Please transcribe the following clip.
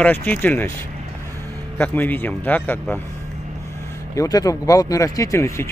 Растительность, как мы видим, да, как бы. И вот эта болотная растительность.